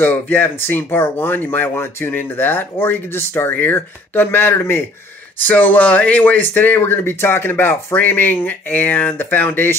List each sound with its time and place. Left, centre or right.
0.0 s speech: left
1.8 s speech: left
2.1 s speech: left
5.4 s speech: left